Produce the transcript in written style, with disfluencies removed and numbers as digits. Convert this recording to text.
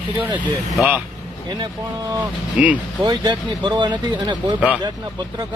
રહ્યો ને જે એને પણ કોઈ જાતની પરવા નથી અને કોઈ પણ જાતના પત્રકાર.